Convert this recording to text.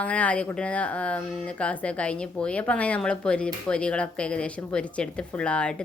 അങ്ങനെ ആദ്യക്കുട്ടീനെ ക്ലാസ് കഴിഞ്ഞ് പോയി. അപ്പോൾ അങ്ങനെ നമ്മൾ പൊരികളൊക്കെ ഏകദേശം പൊരിച്ചെടുത്ത് ഫുള്ളായിട്ട്.